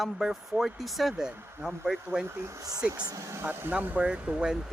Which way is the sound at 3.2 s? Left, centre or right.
Right.